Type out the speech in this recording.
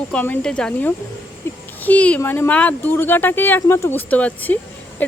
কমেন্টে জানিও কি, মানে মা দুর্গাটাকেই একমাত্র বুঝতে পারছি।